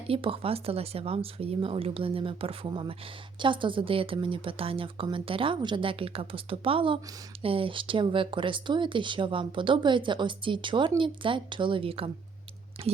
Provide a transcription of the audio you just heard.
І похвасталася вам своїми улюбленими парфумами. Часто задаєте мені питання в коментарях, вже декілька поступало, з чим ви користуєтесь, що вам подобається. Ось ці чорні – це чоловіка.